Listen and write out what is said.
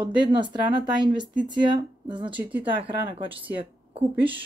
Од една страна, таа инвестиција, значи ти таа храна која ќе си ја купиш,